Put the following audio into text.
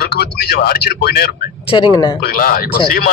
துணிஞ்சவன், அடிச்சுட்டு போயினே இருப்பேன். சரிங்கண்ணா. புரியுதுங்களா? இப்ப சீமா.